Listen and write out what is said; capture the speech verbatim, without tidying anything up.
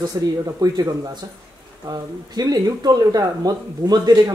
जसरी एउटा पोइट्री गर्नुभएको छ, फिल्मले न्युट्रल एउटा म भूमध्य रेखा।